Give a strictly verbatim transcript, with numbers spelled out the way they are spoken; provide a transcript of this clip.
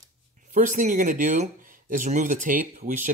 First thing you're gonna do is remove the tape. We should